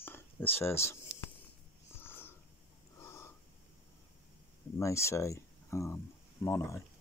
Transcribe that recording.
This says, it may say mono.